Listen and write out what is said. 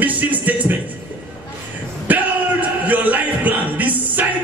Mission statement. Build your life plan. Decide.